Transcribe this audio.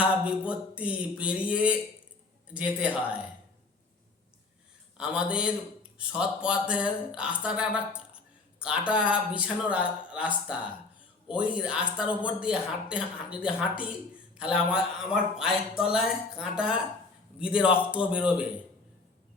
বিপত্তি পেরিয়ে যেতে হয়। আমাদের সৎ পথের রাস্তাটা একটা কাঁটা বিছানো রাস্তা। ওই রাস্তার ওপর দিয়ে হাঁটতে যদি হাঁটি, তাহলে আমার পায়ের তলায় কাঁটা বিঁধে রক্ত বেরোবে।